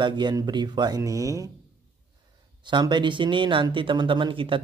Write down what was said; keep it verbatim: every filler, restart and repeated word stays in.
Bagian Briva ini. Sampai di sini nanti teman-teman kita.